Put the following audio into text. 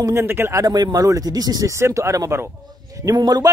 Mu ɲanta ke la Adama ye maloo le ti. This is a shame to Adama Barrow. Ɲiŋ mu malu baa.